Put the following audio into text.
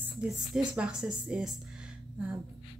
These boxes is